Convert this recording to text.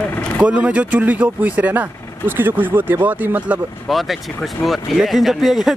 कोल्हू में जो चुल्ली को पीस रहे हैं ना, उसकी जो खुशबू होती है बहुत ही मतलब बहुत अच्छी खुशबू होती है। लेकिन जब पिएंगे।